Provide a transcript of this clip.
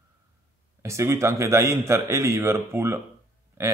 È seguito anche da Inter e Liverpool. E